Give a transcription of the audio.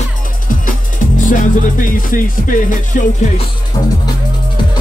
Sounds of the BC Spearhead Showcase.